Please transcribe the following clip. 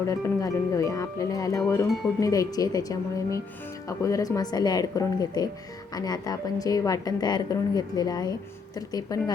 पण घालून घेऊया. आपल्याला याला वरून फोडणी द्यायची आहे, त्याच्यामुळे मी अगोदरच मसाले ॲड करून घेते. आणि आता आपण जे वाटण तयार करून घेतलेलं आहे तर ते पण.